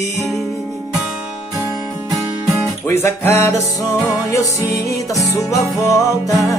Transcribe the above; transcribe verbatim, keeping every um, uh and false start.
Pois a cada sonho eu sinto a sua volta.